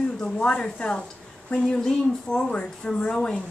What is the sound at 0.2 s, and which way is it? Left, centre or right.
A woman's voice, centre.